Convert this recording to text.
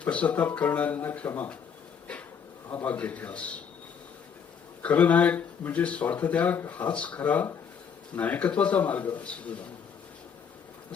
पश्चाताप करणाऱ्यांना क्षमा हा भाग घेतलास. खलनायक म्हणजे स्वार्थत्याग हाच खरा नायकत्वाचा मार्ग असं तुला.